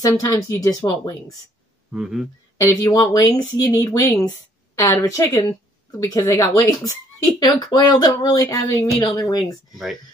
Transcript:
Sometimes you just want wings. Mm-hmm. And if you want wings, you need wings out of a chicken because they got wings. You know, quail don't really have any meat on their wings. Right.